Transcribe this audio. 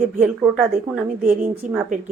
ভেলক্রোটা দেখুন আমি 1.5 ইঞ্চি মাপের।